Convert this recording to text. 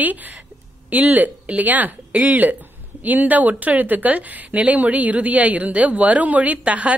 இல்லு இல்லையா, இல்லு, இந்த ஒற்றெழுத்துக்கள் நிலைமொழி இறுதியா இருந்து வருமொழி தகர.